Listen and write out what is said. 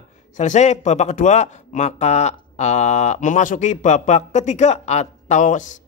Selesai babak kedua, maka memasuki babak ketiga atau